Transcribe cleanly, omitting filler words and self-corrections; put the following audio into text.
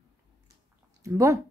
Bon.